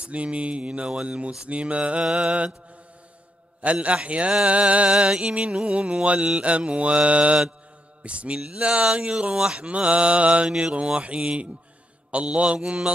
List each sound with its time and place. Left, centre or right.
0.0 s speech: right
3.6 s speech: right